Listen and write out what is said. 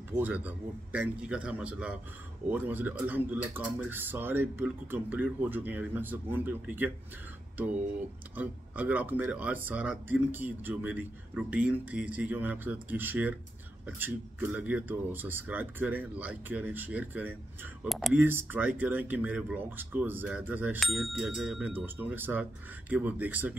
बहुत ज़्यादा। वो टैंकी का था मसला और मसले, अल्हम्दुलिल्लाह काम मेरे सारे बिल्कुल कंप्लीट हो चुके हैं, अभी मैं सुकून पे हूँ, ठीक है। तो अगर आपको मेरे आज सारा दिन की जो मेरी रूटीन थी, ठीक है, मैं आपके साथ की शेयर अच्छी जो लगे तो सब्सक्राइब करें, लाइक करें, शेयर करें और प्लीज़ ट्राई करें कि मेरे व्लॉग्स को ज़्यादा से ज़्यादा शेयर किया करें अपने दोस्तों के साथ कि वो देख सकें।